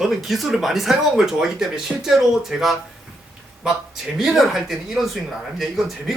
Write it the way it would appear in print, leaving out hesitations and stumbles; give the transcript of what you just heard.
저는 기술을 많이 사용한 걸 좋아하기 때문에 실제로 제가 막 재미를 할 때는 이런 스윙을 안 합니다. 이건 재미가